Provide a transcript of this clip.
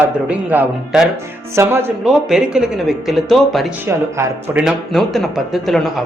దృఢంగా ఉంటారు. సమాజంలో పేరు కలిగిన వ్యక్తులతో పరిచయాలు ఏర్పడిన నూతన పద్ధతులను